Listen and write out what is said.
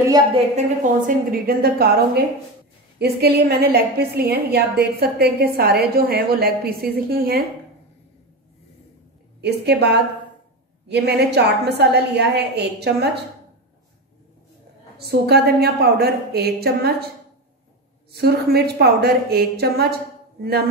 चलिए आप देखते हैं कि कौन से इंग्रेडिएंट दरकार होंगे। इसके लिए मैंने लेग पीस लिए हैं, ये आप देख सकते हैं कि सारे जो हैं वो लेग पीसेस ही हैं। इसके बाद ये मैंने चाट मसाला लिया है 1 चम्मच, सूखा धनिया पाउडर 1 चम्मच, सुर्ख मिर्च पाउडर 1 चम्मच, नमक।